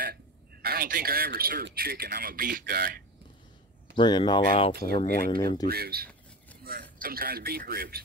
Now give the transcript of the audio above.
I don't think I ever served chicken. I'm a beef guy. Bringing Nala out for her morning empty. Ribs. Sometimes beef ribs.